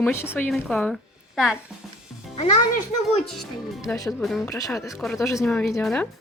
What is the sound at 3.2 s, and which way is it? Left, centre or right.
A woman's voice, centre.